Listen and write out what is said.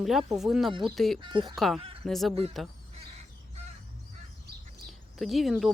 Земля повинна бути пухка, не забита. Тоді він добре.